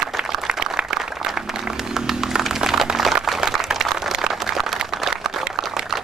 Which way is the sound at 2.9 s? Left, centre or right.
Centre.